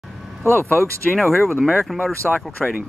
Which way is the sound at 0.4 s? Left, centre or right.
Left.